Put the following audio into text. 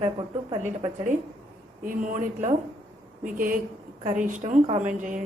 పొట్టు, పల్లీల పచ్చడి. ఈ మూడిట్లో మీకు ఏ కర్రీ ఇష్టం కామెంట్ చేయండి.